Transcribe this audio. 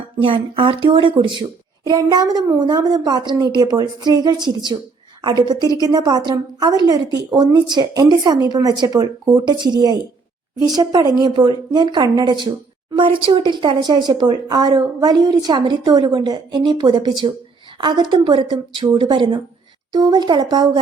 ഞാൻ ആർത്തിയോടെ കുടിച്ചു. രണ്ടാമതും മൂന്നാമതും പാത്രം നീട്ടിയപ്പോൾ സ്ത്രീകൾ ചിരിച്ചു. അടുപ്പത്തിരിക്കുന്ന പാത്രം അവരിലൊരുത്തി ഒന്നിച്ച് എന്റെ സമീപം വെച്ചപ്പോൾ കൂട്ടച്ചിരിയായി. വിശപ്പടങ്ങിയപ്പോൾ ഞാൻ കണ്ണടച്ചു. മരച്ചുവട്ടിൽ തലചായ്ച്ചപ്പോൾ ആരോ വലിയൊരു ചമരിത്തോലുകൊണ്ട് എന്നെ പുതപ്പിച്ചു. അകത്തും പുറത്തും ചൂട് പരന്നു. തൂവൽ തലപ്പാവുകാരി.